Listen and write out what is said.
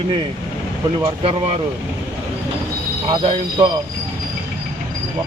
కొన్ని వర్గాల వారు ఆదాయంతో.